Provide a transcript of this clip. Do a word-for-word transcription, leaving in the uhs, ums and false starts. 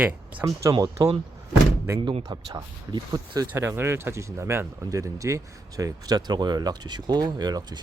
삼 점 오 톤 냉동 탑차 리프트 차량을 찾으신다면 언제든지 저희 부자트럭에 연락 주시고 연락 주시.